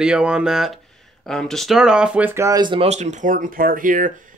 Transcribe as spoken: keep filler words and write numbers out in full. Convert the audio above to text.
Video on that. Um, to start off with, guys, the most important part here